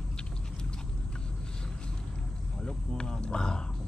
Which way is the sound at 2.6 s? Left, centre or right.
Centre.